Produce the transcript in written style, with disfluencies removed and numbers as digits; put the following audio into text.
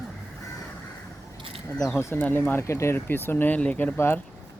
এটা হোসেন আলী মার্কেটের পিছনে লেকের পার।